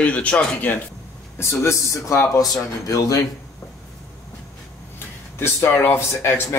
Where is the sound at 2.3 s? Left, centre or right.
Left.